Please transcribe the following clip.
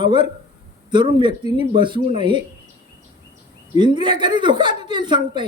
तरुण व्यक्तींनी बसू नये. इंद्रिय कधी धोका देतील सांगता.